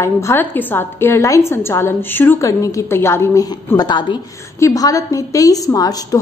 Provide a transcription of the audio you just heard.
भारत के साथ एयरलाइन संचालन शुरू करने की तैयारी में है। बता दें कि भारत ने 23 मार्च